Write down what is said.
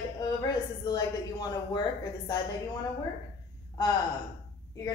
Over. This is the leg that you want to work, or the side that you want to work. You're